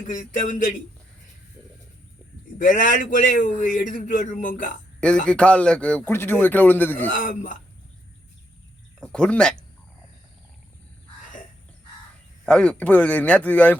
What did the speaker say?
தவுந்தடி பெறாலு கொலை எடுத்துக்கிட்டு வரணுமோங்கா. எதுக்கு? காலில் குடிச்சிட்டு கீழே விழுந்ததுக்கு? ஆமாம். கொடுமை. அது இப்போ நேற்று.